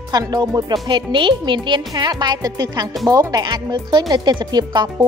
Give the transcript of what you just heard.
ខុនដូមួយប្រភេទនេះមានរានហាលបែរទៅទិសខាងត្បូងដែលអាចមើលឃើញនូវទេសភាពកោះព។